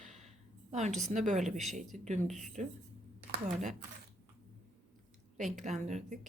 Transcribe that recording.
Daha öncesinde böyle bir şeydi. Dümdüzdü. Böyle renklendirdik.